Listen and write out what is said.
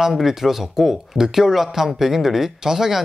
사람들이 들어섰고 늦게 올라탄 백인들이 좌석에